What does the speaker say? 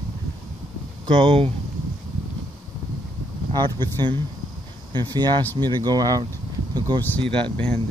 go out with him, if he asked me to go out to go see that band.